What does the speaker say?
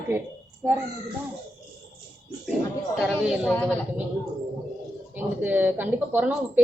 வேற என்ன? தரவே இல்லை இது வரைக்குமே. எங்களுக்கு கண்டிப்பாக கொரோனா.